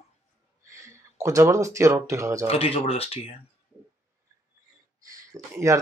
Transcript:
कोई जबरदस्ती है रोटी खा जा। कति जबरदस्ती है। यार।